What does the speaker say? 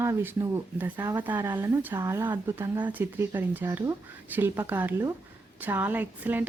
విష్ణువు దశావతారాలను చాలా అద్భుతంగా చిత్రీకరించారు శిల్పకారులు. చాలా ఎక్సలెంట్.